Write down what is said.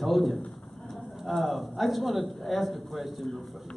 Told you. I just want to ask a question before.